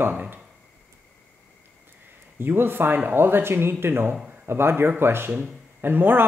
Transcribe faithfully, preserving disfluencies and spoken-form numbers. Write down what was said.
On it. You will find all that you need to know about your question and more.